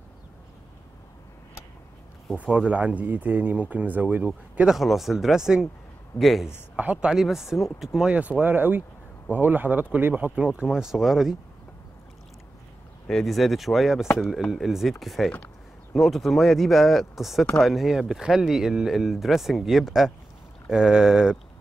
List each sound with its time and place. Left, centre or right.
2.3 s speech: centre
4.3 s speech: centre
6.8 s speech: right
7.1 s speech: centre
8.1 s speech: right
10.3 s speech: centre
13.2 s speech: centre